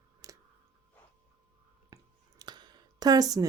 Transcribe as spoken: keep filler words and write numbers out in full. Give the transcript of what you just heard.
Tersine.